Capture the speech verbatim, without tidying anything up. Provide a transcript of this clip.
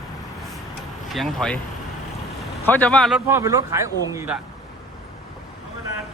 เสียงถอย เขาจะว่ารถพ่อเป็นรถขายโอ่งอีกละ เวลา